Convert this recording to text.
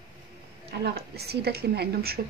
Alors السيدات اللي ما عندهمش le.